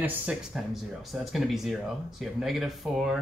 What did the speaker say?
Minus 6 times 0, so that's going to be 0. So you have negative 4.